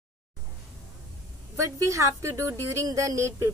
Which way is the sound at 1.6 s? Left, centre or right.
Right.